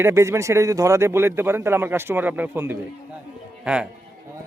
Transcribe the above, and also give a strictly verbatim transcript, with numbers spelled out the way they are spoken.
এটা বেচবেন সেটা যদি ধরা দিয়ে বলে দিতে পারেন, তাহলে আমার কাস্টমার আপনাকে ফোন দিবে। হ্যাঁ।